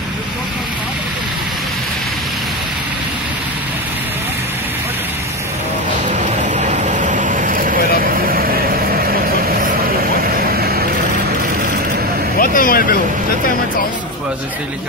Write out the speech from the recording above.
Warte mal ein bisschen, setz einmal zusammen. Super, also ist wirklich.